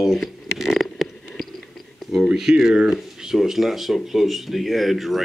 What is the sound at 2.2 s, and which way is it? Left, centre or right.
Speech, centre.